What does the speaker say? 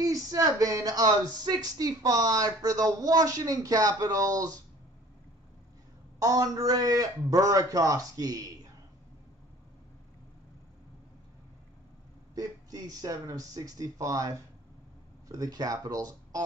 57 of 65 for the Washington Capitals, Andre Burakovsky. 57 of 65 for the Capitals,